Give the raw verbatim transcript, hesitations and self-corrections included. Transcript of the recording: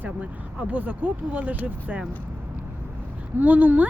Або закопували живцем. Монумент.